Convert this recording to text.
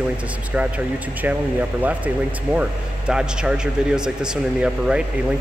A link to subscribe to our YouTube channel in the upper left, a link to more Dodge Charger videos like this one in the upper right, a link